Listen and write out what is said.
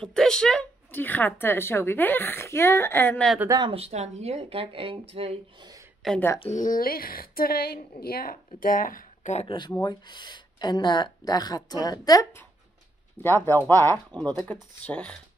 Tussen. Die gaat zo weer weg. Ja, en de dames staan hier. Kijk, 1, 2. En daar ligt er een. Ja, daar. Kijk, dat is mooi. En daar gaat Deb. Ja, wel waar, omdat ik het zeg.